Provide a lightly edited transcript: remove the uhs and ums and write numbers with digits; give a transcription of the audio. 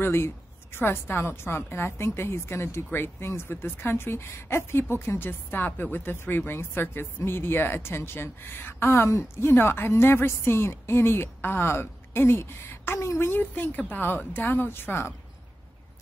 Really trust Donald Trump, and I think that he's going to do great things with this country if people can just stop it with the three-ring circus media attention. You know, I've never seen any, I mean, when you think about Donald Trump,